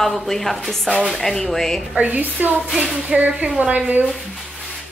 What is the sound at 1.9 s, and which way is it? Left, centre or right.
A woman's voice, right.